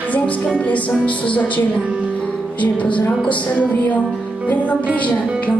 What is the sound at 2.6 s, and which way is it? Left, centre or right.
Music, left.